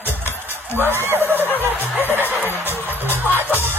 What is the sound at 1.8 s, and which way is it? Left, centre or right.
Music, right.